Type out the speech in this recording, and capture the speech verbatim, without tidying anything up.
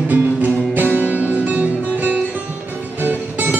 (no speech)